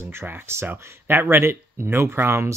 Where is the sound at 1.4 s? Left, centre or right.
Right.